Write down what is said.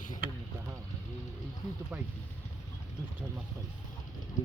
এইটাই তো পাইছি, দুষ্টার মাছ পাইছি।